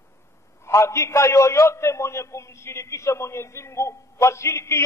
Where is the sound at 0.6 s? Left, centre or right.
Left.